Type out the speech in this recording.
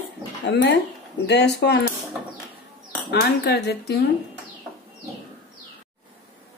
अब मैं गैस को ऑन कर देती हूँ।